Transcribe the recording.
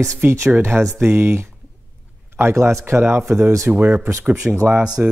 This feature, it has the eyeglass cutout for those who wear prescription glasses.